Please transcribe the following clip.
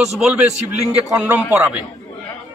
বলবে শিবলিঙ্গে কন্ডম পরাবে।